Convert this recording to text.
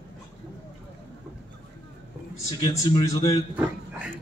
Second sümüri zote.